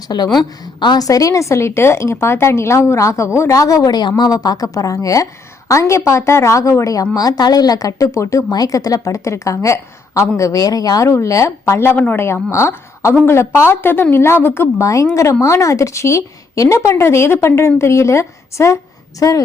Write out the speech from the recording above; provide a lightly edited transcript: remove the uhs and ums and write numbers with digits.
சொல்லவும் சரின்னு சொல்லிட்டு இங்கே பார்த்தா நிலாவும் ராகவும் ராகவோடைய அம்மாவை பார்க்க போகிறாங்க. அங்கே பார்த்தா ராகவோடைய அம்மா தலையில கட்டு போட்டு மயக்கத்தில் படுத்திருக்காங்க. அவங்க வேற யாரும் இல்லை, பல்லவனுடைய அம்மா. அவங்கள பார்த்ததும் நிலாவுக்கு பயங்கரமான அதிர்ச்சி. என்ன பண்றது ஏது பண்றதுன்னு தெரியல. Sir sir.